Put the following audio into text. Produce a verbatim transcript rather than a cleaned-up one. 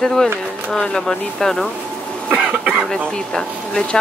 Te duele? Ay, la manita, ¿no? Pobrecita. Le echa